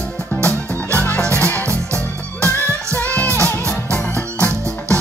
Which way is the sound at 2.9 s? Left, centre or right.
Left.